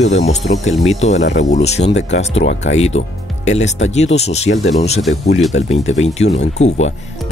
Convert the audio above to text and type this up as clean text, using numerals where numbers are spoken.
Demostró que el mito de la revolución de Castro ha caído. El estallido social del 11 de julio del 2021 en Cuba.